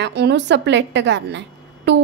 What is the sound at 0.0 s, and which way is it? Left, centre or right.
A woman's voice, right.